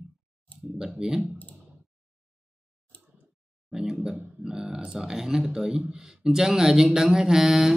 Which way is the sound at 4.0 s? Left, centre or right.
Right.